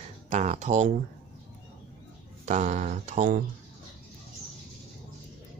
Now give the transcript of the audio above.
打通，打通。